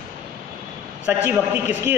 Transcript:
सच्ची भक्ति किसकी?